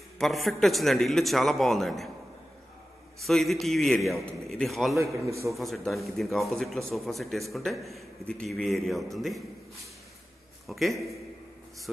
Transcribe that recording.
Perfect వచ్చిందండి ఇల్లు, చాలా బాగుందండి. సో ఇది టీవీ ఏరియా అవుతుంది. ఇది హాల్లో ఇక్కడ మీరు సోఫా సెట్, దీనికి ఆపోజిట్లో సోఫా సెట్ వేసుకుంటే ఇది టీవీ ఏరియా అవుతుంది. ఓకే. సో.